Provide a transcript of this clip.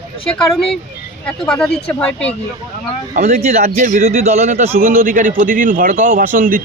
সে কারণে এত বাধা দিচ্ছে ভয় পেয়ে গিয়ে। আমরা দেখছি রাজ্যের বিরোধী দলনেতা শুভেন্দু অধিকারী প্রতিদিন ভড়কাও ভাষণ দিচ্ছে।